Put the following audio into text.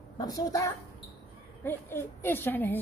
مبسوطة؟ ايش يعني هيك؟